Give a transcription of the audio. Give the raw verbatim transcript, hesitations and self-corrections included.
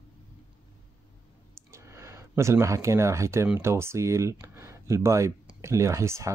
مثل ما حكينا راح يتم توصيل ال pipe اللي راح يسحب.